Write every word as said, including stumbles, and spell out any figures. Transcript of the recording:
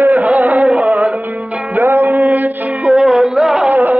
هاوار. داوچکۆلا.